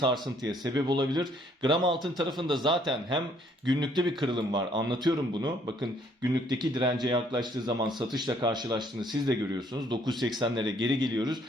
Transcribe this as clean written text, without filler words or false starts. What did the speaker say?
Sarsıntıya sebep olabilir. Gram altın tarafında zaten hem günlükte bir kırılım var. Anlatıyorum bunu. Bakın günlükteki dirence yaklaştığı zaman satışla karşılaştığını siz de görüyorsunuz. 980'lere geri geliyoruz.